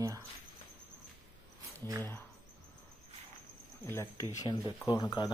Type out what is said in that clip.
ये इलेक्ट्रीशियन देखो हून।